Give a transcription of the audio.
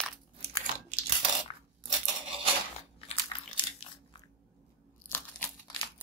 (no speech)